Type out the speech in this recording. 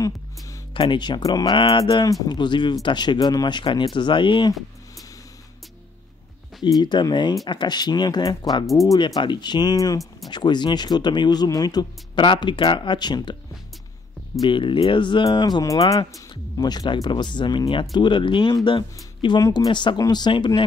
Canetinha cromada, inclusive tá chegando umas canetas aí. E também a caixinha, né, com agulha, palitinho, as coisinhas que eu também uso muito para aplicar a tinta. Beleza, vamos lá. Vou mostrar aqui para vocês a miniatura linda. E vamos começar como sempre, né,